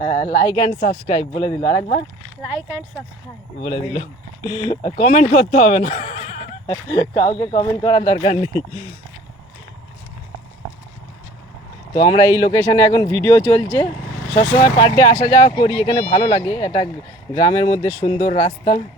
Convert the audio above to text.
Like and subscribe বলে দিল। আরেকবার। Like and subscribe. বলে দিল। কমেন্ট করতে হবে না, কাউকে কমেন্ট করার দরকার নেই। তো আমরা এই লোকেশানে এখন ভিডিও চলছে, সবসময় পার ডে আসা যাওয়া করি, এখানে ভালো লাগে, একটা গ্রামের মধ্যে সুন্দর রাস্তা।